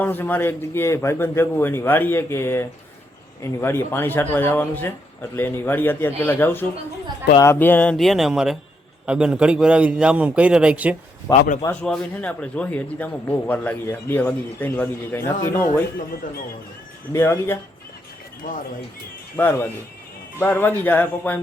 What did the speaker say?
જવાનું છે મારે એક જગ્યાએ ભાઈબંધ ભેગું એની વાડીએ, કે એની વાડીએ પાણી છાંટવા જવાનું છે, એટલે એની વાડીએ અત્યારે પહેલાં જાઉં છું. તો આ બેન રે ને અમારે, આ બેન ઘડીક વાર આવી રીતે આમ આમ કરી રાખશે, પણ આપણે પાછું આવીને છે ને આપણે જોઈએ. હજી તો આમાં બહુ વાર લાગી જાય, 2 વાગી જાય, 3 વાગી જાય, કંઈ નક્કી ન હોય. 2 વાગી જાય, 12 વાગે, 12 વાગી જાય. પપ્પા એમ.